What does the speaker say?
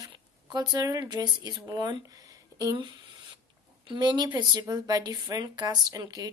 Cultural dress is worn in many festivals by different castes and creed.